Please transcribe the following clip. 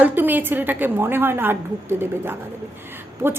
ফালতু মেয়ে ছেলেটাকে মনে হয় না আর ঢুকতে দেবে, জায়গা দেবে।